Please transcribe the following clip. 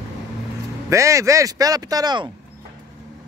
Vem, vem, espera, Pitarão.